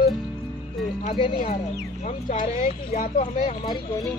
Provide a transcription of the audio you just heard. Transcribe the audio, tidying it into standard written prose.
आगे नहीं आ रहा है। हम चाह रहे हैं कि या तो हमें हमारी ज्वाइनिंग।